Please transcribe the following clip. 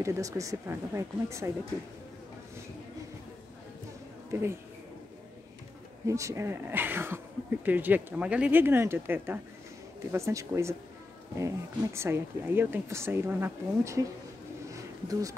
Das coisas você paga. Vai, como é que sai daqui? Peraí. Gente, me perdi aqui. É uma galeria grande até, tá? Tem bastante coisa. Como é que sai aqui? Aí eu tenho que sair lá na ponte dos...